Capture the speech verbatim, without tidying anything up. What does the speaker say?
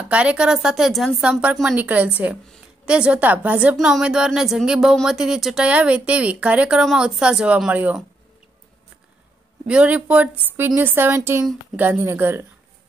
કાર્યકરો સાથે જનસંપર્કમાં નીકળેલ છે. તે જોતા ભાજપના ઉમેદવારોને જંગી બહુમતીથી ચૂંટાઈ આવે તેવી કાર્યકરોમાં ઉત્સાહ જોવા મળ્યો. Bureau report, Speed News seventeen, Gandhinagar.